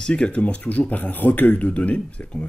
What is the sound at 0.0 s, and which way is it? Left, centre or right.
Speech, left.